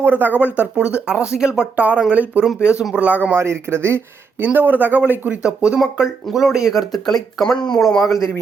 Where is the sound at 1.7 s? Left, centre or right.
Right.